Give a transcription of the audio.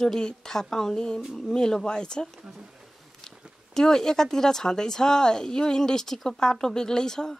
जोडी थाहा पाउने मेलो भएछ। त्यो एकातिर छँदैछ, यो इन्डस्ट्रीको पाटो बेग्लै छ।